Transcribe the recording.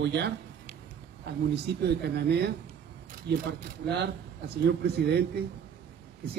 Apoyar al municipio de Cananea y en particular al señor presidente, que